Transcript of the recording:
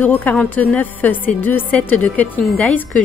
2,49 € ces deux sets de cutting dies que